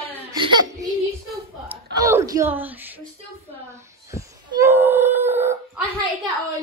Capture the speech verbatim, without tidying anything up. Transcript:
You're still first. Oh gosh. We're still first. I hate that.